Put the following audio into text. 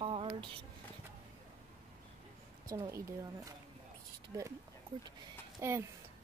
Hard. Don't know what you do on it. It's just a bit awkward.